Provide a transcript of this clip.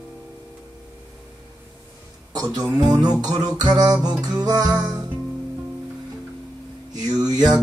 子供の頃から僕は夕焼。